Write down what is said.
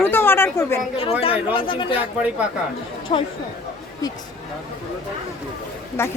দ্রুত অর্ডার করবেন। রং কিন্তু একবারই পাকা। 600 ফিক্স। দেখেন।